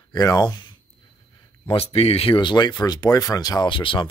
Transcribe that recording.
You know, must be he was late for his boyfriend's house or something.